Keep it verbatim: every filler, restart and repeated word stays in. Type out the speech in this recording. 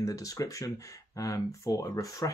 In the description um, for a refresher.